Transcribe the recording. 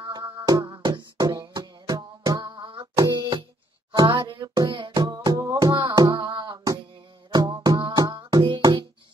मेरो माथे हार परोमा, मेरो माथे।